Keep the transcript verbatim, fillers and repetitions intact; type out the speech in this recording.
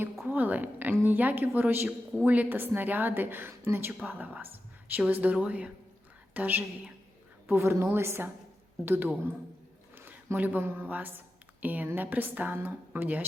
Ніколи ніякі ворожі кулі та снаряди не чіпали вас, що ви здорові та живі, повернулися додому. Ми любимо вас і непрестанно вдячні.